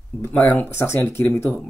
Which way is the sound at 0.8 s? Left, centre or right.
Left.